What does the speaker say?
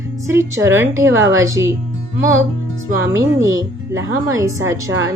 श्री चरण ठेवावाजी. मग स्वामींनी लहामाईसाच्या.